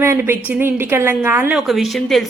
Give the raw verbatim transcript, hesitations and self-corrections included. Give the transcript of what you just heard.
అనిపించింది. ఇంటికి వెళ్ళంగానే ఒక విషయం తెలుసు.